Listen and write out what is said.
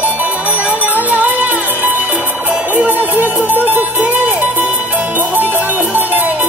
Hola, hola, hola, hola, hola. Muy buenos días con todos ustedes. Un poquito más volumen.